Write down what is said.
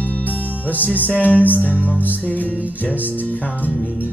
Well, she says they're mostly just to calm me.